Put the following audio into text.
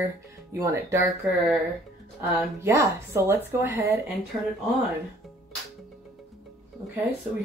You want it darker. Yeah, so let's go ahead and turn it on. Okay, so we